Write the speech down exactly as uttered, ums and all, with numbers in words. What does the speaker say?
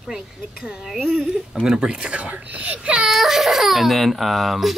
Break the car. I'm gonna break the car. And then um,